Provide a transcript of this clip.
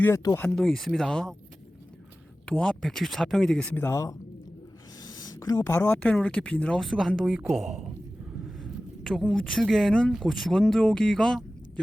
위에 또 한 동이 있습니다. 도합 174평이 되겠습니다. 그리고 바로 앞에는 이렇게 비닐하우스가 한 동 있고, 조금 우측에는 고추 건조기가